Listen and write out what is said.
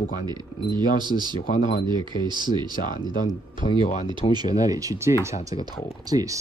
不管你，你要是喜欢的话，你也可以试一下，你到你朋友啊、你同学那里去借一下这个头，自己。